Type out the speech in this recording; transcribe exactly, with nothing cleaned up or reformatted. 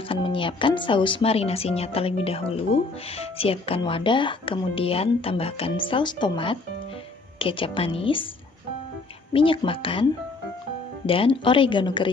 Akan menyiapkan saus marinasinya terlebih dahulu. Siapkan wadah, kemudian tambahkan saus tomat, kecap manis, minyak makan, dan oregano kering.